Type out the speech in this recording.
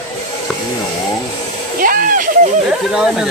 Yeah.